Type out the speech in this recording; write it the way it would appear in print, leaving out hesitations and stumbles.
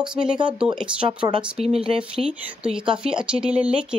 मिलेगा, 2 extra products भी मिल रहे हैं फ्री, तो ये काफ़ी अच्छी डील है। लेकिन